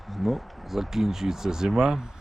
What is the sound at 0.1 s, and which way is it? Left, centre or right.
Speech, centre.